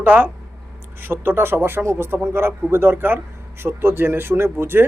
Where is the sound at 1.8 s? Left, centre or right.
Right.